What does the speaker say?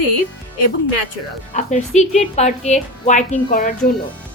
Safe এবং natural. আপনার secret পার্টকে whitening করার জন্য।